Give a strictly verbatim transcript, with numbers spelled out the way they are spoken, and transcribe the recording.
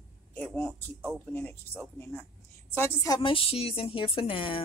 It won't keep opening. It keeps opening up. So I just have my shoes in here for now.